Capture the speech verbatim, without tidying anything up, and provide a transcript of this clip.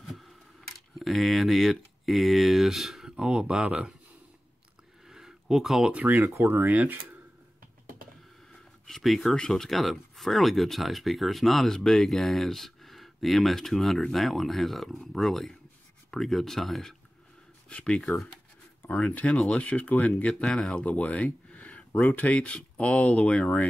And it is, oh, about a, we'll call it three and a quarter inch speaker. So it's got a fairly good size speaker. It's not as big as the M S two hundred. That one has a really pretty good size speaker. Our antenna, let's just go ahead and get that out of the way. Rotates all the way around.